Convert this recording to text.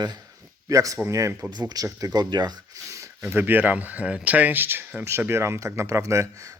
Jak wspomniałem, po 2-3 tygodniach wybieram część, przebieram tak naprawdę.